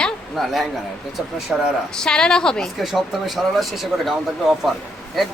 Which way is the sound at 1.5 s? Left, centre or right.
Right.